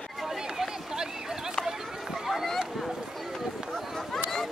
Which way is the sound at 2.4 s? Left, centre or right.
Centre.